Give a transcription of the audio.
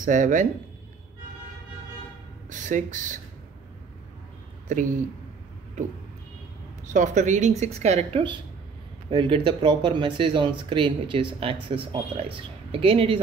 7632. So after reading 6 characters, we will get the proper message on screen, which is access authorized. Again, it is